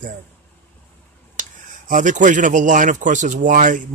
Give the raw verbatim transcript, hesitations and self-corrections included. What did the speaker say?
There. Uh, the equation of a line, of course, is y.